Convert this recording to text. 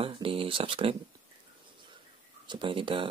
Di subscribe supaya tidak